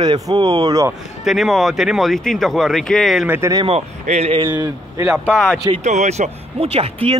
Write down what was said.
De fútbol, tenemos distintos jugadores, Riquelme, tenemos el Apache y todo eso. Muchas tiendas.